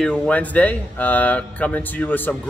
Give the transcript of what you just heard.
Wednesday, coming to you with some